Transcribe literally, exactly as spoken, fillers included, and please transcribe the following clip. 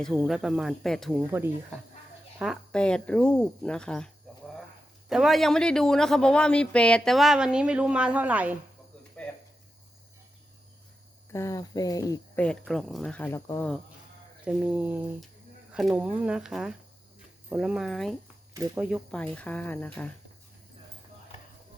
ถุงได้ประมาณแปดถุงพอดีค่ะ พระแปดรูปนะคะ แต่ว่ายังไม่ได้ดูนะคะบอกว่ามีแปดแต่ว่าวันนี้ไม่รู้มาเท่าไหร่ กาแฟอีกแปดกล่องนะคะ แล้วก็ จะมี ขนมนะคะ ผลไม้ เดี๋ยวก็ยกไปค่ะนะคะ